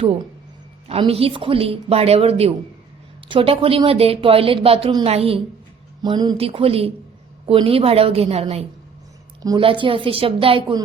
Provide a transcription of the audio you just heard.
हो, आम्ही हीच खोली भाड्यावर देऊ. छोट्या खोलीमध्ये टॉयलेट बाथरूम नाही, म्हणून ती खोली कोणीही भाड्यावर घेणार नाही. मुलाचे असे शब्द ऐकून.